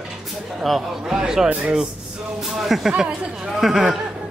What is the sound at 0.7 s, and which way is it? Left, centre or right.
Speech, centre.